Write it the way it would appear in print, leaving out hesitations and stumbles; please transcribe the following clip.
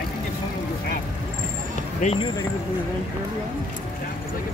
I think they follow your app. They knew that it was going to rain early on.